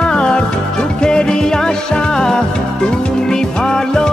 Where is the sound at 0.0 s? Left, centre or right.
Left.